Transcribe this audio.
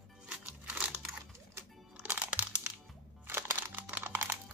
(no speech)